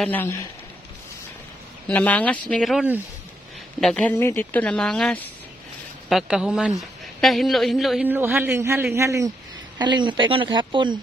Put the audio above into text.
Nang namangas meron. Daghan mi dito namangas. Pagkahuman. Na hinlo hinlo hinlo haling haling haling. Haling napay ko naghapon.